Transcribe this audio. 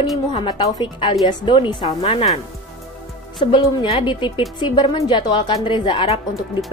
Muhammad Taufik alias Doni Salmanan. Sebelumnya, Dittipid Siber menjadwalkan Reza Arap untuk